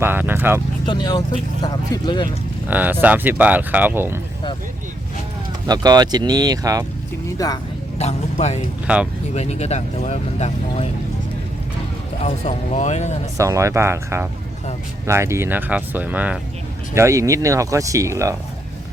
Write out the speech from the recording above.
บาทนะครับ ต้นนี้เอาสัก30แล้วกันนะ 30 บาทครับผม ครับ แล้วก็จินนี่ครับ ทีนี้ด่างด่างลูกใบ ครับ มีใบนี้ก็ด่างแต่ว่ามันด่างน้อย จะเอา200แล้วกันนะ 200 บาทครับ ครับ ลายดีนะครับ สวยมาก เดี๋ยวอีกนิดนึงเขาก็ฉีกแล้ว